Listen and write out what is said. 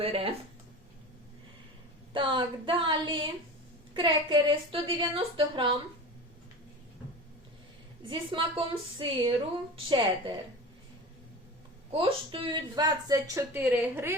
Беремо. Так, далі. Крекери 190 грам. Зі смаком сиру чеддер. Коштують 24 гривні.